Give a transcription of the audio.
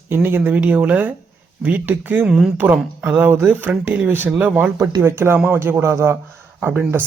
இன்றைக்கி இந்த வீடியோவில் வீட்டுக்கு முன்புறம், அதாவது ஃப்ரண்ட் எலிவேஷனில் வால்பட்டி வைக்கலாமா வைக்கக்கூடாதா அப்படின்ற.